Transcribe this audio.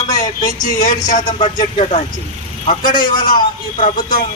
పెంచి 7% బడ్జెట్ కేటాయించింది. అక్కడే ఇవాళ ఈ ప్రభుత్వం.